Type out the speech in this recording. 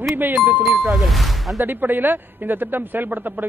உரிமை என்று சொல்லியிருக்கிறார்கள். அந்த அடிப்படையில் இந்த திட்டம் செயல்படுத்தப்படுகிறது.